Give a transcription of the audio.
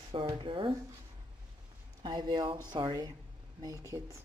Further. I will, sorry, make it.